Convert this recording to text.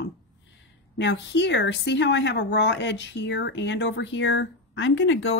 Now here, see how I have a raw edge here and over here? I'm going to go